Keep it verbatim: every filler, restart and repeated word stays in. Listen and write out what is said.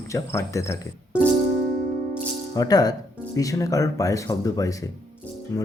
চুপচাপ হাঁটতে থাকে। হঠাৎ পিছনে কারোর পায়ের শব্দ পায় সে।